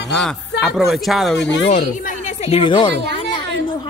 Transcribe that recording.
Ajá, aprovechado, vividor. Vividor.